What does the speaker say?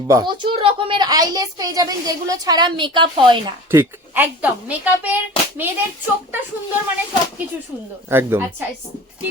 প্রচুর রকমের আইলেস পেয়ে যাবেন, যেগুলো ছাড়া মেকআপ হয় না। ঠিক। একদম মেকআপের মেয়েদের চোখটা সুন্দর মানে সবকিছু সুন্দর। একদম। আচ্ছা।